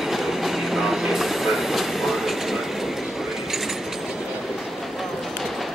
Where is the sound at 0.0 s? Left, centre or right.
Centre.